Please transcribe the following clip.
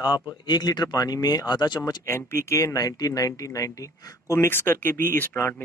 आप 1 लीटर पानी में आधा चम्मच NPK 90 90 90 को मिक्स करके भी इस प्लांट में।